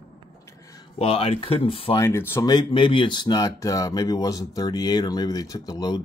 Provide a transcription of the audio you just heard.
Well, I couldn't find it, so maybe it's not, maybe it wasn't 38, or maybe they took the load